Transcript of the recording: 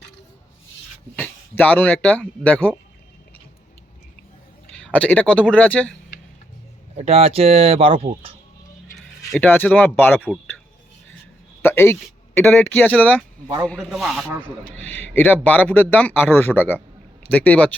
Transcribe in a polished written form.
দারুণ একটা দেখো। আচ্ছা, এটা কত ফুটের আছে? এটা আছে 12 ফুট। এটা আছে তোমার 12 ফুট। তা এটা রেট কি আছে দাদা? 12 ফুটের দাম 1800 টাকা। এটা 12 ফুটের দাম 1800 টাকা, দেখতেই পাচ্ছ।